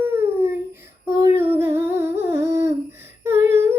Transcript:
ഒഴുകാം.